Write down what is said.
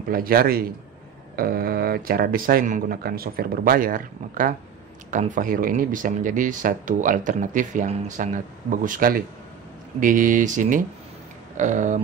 Pelajari cara desain menggunakan software berbayar, maka Canva Hero ini bisa menjadi satu alternatif yang sangat bagus sekali. Di sini.